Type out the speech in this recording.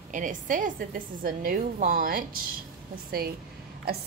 And it says that this is a new launch. Let's see. A